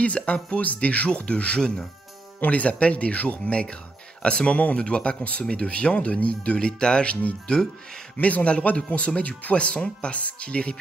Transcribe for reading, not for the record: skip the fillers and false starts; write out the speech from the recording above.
Impose des jours de jeûne. On les appelle des jours maigres. À ce moment, on ne doit pas consommer de viande, ni de laitage, ni d'œufs, mais on a le droit de consommer du poisson parce qu'il est réputé.